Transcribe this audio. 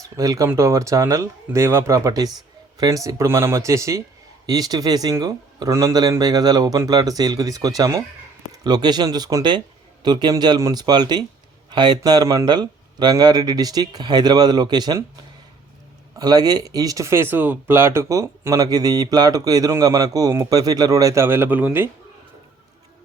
Welcome to our channel Deva Properties. Friends, ఇప్పుడు మనం వచ్చేసి ఈస్ట్ ఫేసింగ్ 280 గజాల ఓపెన్ ప్లాట్ సేల్కు తీసుకొచ్చాము. లొకేషన్ చూసుకుంటే Turkayamjal municipality, Hayathnagar mandal, Rangareddy district, Hyderabad location. అలాగే ఈస్ట్ ఫేస్ ప్లాటుకు మనకి ఇది ఈ ప్లాటుకు ఎదురుగా మనకు 30 ఫీట్ల రోడ్ అయితే అవైలబుల్గా ఉంది.